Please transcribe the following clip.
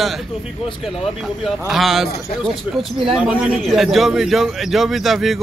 तौफीक हो, इसके अलावा भी वो भी आप हाँ, कुछ भी लाइन मना नहीं किया। जो भी तौफीक।